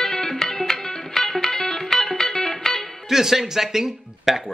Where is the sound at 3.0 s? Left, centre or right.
Centre.